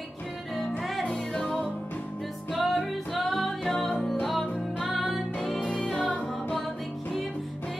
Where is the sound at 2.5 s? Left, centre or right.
Centre.